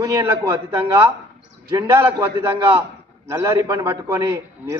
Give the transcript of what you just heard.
యూనియన్లకు అతీతంగా, జెండాలకు అతీతంగా నల్ల రిబ్బన్ పట్టుకొని.